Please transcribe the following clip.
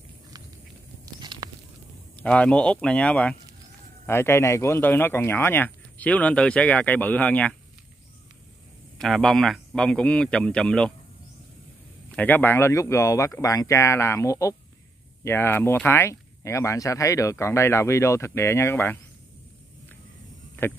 Rồi mua Úc này nha các bạn. Tại cây này của anh Tư nó còn nhỏ nha, xíu nữa anh Tư sẽ ra cây bự hơn nha. Bông nè, bông cũng chùm chùm luôn. Thì các bạn lên Google các bạn tra là mua Úc và mua Thái thì các bạn sẽ thấy được. Còn đây là video thực địa nha các bạn. Thực.